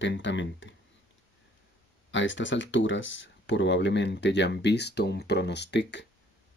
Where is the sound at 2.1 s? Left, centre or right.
Left.